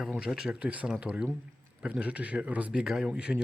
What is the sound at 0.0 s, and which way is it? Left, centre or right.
Speech, centre.